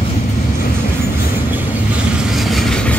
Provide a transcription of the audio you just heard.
(no speech)